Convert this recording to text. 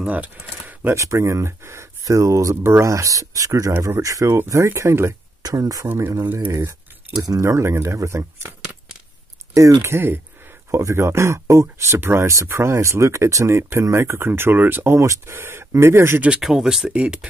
That. Let's bring in Phil's brass screwdriver, which Phil very kindly turned for me on a lathe with knurling and everything. Okay, what have we got? Oh, surprise, surprise. Look, it's an 8-pin microcontroller. It's almost, maybe I should just call this the 8-pin.